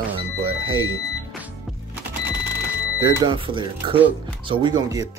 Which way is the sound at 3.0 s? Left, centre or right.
Centre.